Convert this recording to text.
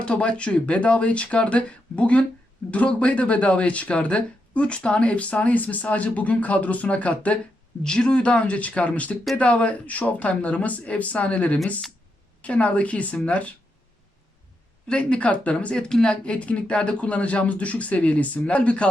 Baggio'yu bedavaya çıkardı. Bugün Drogba'yı da bedavaya çıkardı. 3 tane efsane ismi sadece bugün kadrosuna kattı. Giroud'u daha önce çıkarmıştık. Bedava Showtime'larımız, efsanelerimiz, kenardaki isimler, renkli kartlarımız, etkinliklerde kullanacağımız düşük seviyeli isimler. Bir.